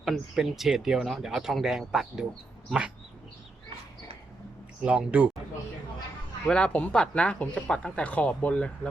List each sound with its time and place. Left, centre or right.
0.0 s speech: centre
4.8 s speech: centre
6.5 s speech: centre